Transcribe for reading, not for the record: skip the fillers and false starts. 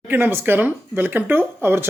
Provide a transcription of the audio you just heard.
అందరికీ నమస్కారం. Welcome to our.